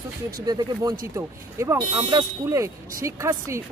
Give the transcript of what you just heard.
সুযোগ সুবিধা থেকে বঞ্চিত এবং আমরা স্কুলে শিক্ষাশ্রী।